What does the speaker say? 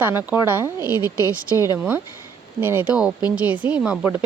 తను కూడా ఇది టేస్ట్ చేయడము. నేనైతే ఓపెన్ చేసి మా బుడ్డ.